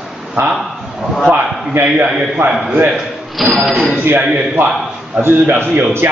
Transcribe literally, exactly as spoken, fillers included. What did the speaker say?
啊，快，应该越来越快嘛，对不对？它的速度越来越快，啊，就是表示有加。